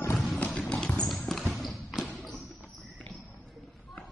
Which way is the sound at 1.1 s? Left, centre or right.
Centre.